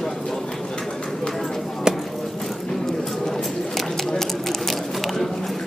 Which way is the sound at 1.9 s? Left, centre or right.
Centre.